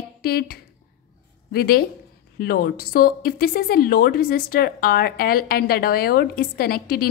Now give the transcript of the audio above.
Connected with a load. So if this is a load resistor RL and the diode is connected in